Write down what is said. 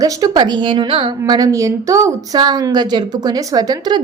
August 15న మనం ఎంతో ఉత్సాహంగా జరుపుకునే స్వతంత్ర.